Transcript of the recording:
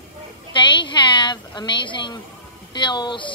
They have amazing bills.